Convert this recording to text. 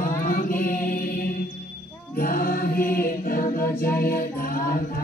गाहे तव जय गाथा।